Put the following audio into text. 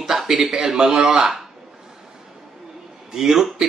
Minta PDPL mengelola. Dirut.